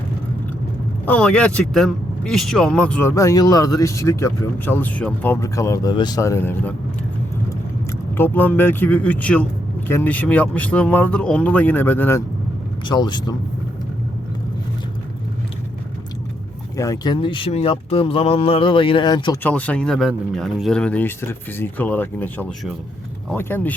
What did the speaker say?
Ama gerçekten işçi olmak zor. Ben yıllardır işçilik yapıyorum. Çalışıyorum fabrikalarda vesairelerde. Toplam belki bir 3 yıl kendi işimi yapmışlığım vardır. Onda da yine bedenen çalıştım. Yani kendi işimi yaptığım zamanlarda da yine en çok çalışan yine bendim yani. Üzerimi değiştirip fiziki olarak yine çalışıyordum. Ama kendi